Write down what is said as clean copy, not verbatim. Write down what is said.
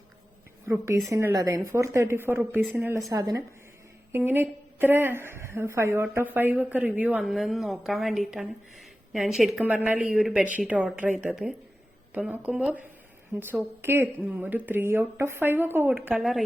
റുപ്പീസിനുള്ളതായിരുന്നു. 434 റുപ്പീസിനുള്ള സാധനം എങ്ങനെ ഇത്ര 5 ഔട്ട് ഓഫ് 5 ഒക്കെ റിവ്യൂ വന്നതെന്ന് നോക്കാൻ വേണ്ടിയിട്ടാണ് ഞാൻ ശരിക്കും പറഞ്ഞാൽ ഈ ഒരു ബെഡ്ഷീറ്റ് ഓർഡർ ചെയ്തത്. അപ്പോൾ നോക്കുമ്പോൾ it's okay, ഒരു 3 ഔട്ട് ഓഫ് 5 ഒക്കെ കൊടുക്കാനുള്ള.